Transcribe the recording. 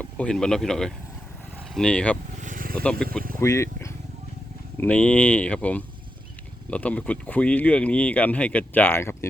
โอ้เห็นบ่เนาะพี่น้องเอ้ย นี่ครับ เราต้องไปขุดคุย นี่ครับผม เราต้องไปขุดคุยเรื่องนี้กันให้กระจ่างครับนี่